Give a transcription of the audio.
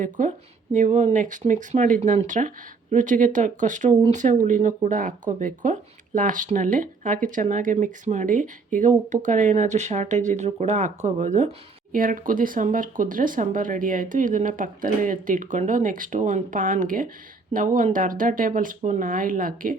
ನೀವು next mix ಮಾಡಿದ ನಂತರ ರುಚಿಗೆ ತಕ್ಕಷ್ಟು ಹುಣಸೆ ಹುಳಿನೂ ಕೂಡ ಹಾಕ್ಕೋಬೇಕು ಲಾಸ್ಟ್ನಲ್ಲಿ. ಹಾಕಿ ಚೆನ್ನಾಗಿ ಮಿಕ್ಸ್ ಮಾಡಿ. ಈಗ ಉಪ್ಪು ಖಾರ ಏನಾದರೂ ಶಾರ್ಟೇಜ್ ಇದ್ದರೂ ಕೂಡ ಹಾಕ್ಕೋಬೋದು. 2 ಕುದಿ ಸಾಂಬಾರು ಕುದ್ರೆ ಸಾಂಬಾರು ರೆಡಿ ಆಯಿತು. ಇದನ್ನು ಪಕ್ಕದಲ್ಲೇ ಎತ್ತಿಟ್ಕೊಂಡು ನೆಕ್ಸ್ಟು ಒಂದು ಪಾನ್ಗೆ ನಾವು ಒಂದು ಅರ್ಧ table spoon oil ಹಾಕಿ.